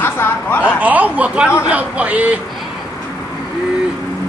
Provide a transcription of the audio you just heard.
Aca, O ũguo twarithia ũguo, ĩĩ. Ĩĩ.